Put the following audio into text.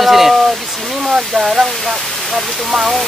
Di sini? Kalau di sini mah jarang, nggak begitu mau.